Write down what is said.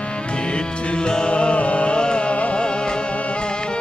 मीठला।